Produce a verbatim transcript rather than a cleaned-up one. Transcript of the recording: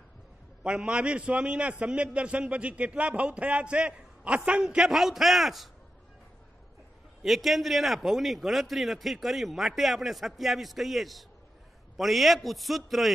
પણ મહાવીર સ્વામીના સમ્યક દર્શન પછી કેટલા ભાવ થયા છે? અસંખ્ય ભાવ થયા છે. એકેન્દ્રિયના ભવની ગણતરી નથી કરી, માટે આપણે સત્યાવીસ કહીએ છીએ. પણ એક ઉત્સૂત્ર.